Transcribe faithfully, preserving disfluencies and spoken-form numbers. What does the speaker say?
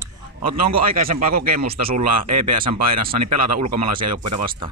Onko aikaisempaa kokemusta sulla E P S:n paidassa niin pelata ulkomaalaisia joukkueita vastaan?